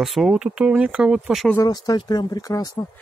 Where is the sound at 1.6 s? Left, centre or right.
Left.